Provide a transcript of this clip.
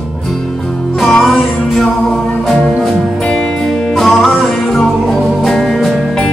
I'm young, I know.